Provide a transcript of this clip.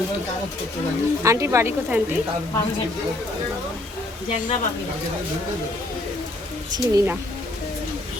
Aunty বাড়ি কোথায় aunty? চিনি না।